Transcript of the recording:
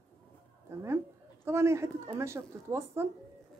تمام. طبعا هي حتة قماشة بتتوصل.